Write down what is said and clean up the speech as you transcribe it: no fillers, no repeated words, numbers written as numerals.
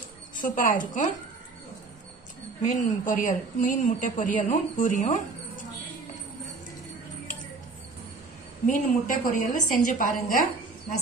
சூப்பராக இருக்கும். மீன் பொரியல், மீன் முட்டை பொரியலும் பூரியும். மீன் முட்டை பொரியலும் செஞ்சு பாருங்க. நான்.